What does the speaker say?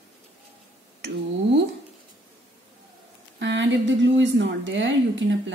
2, and if the glue is not there, you can apply.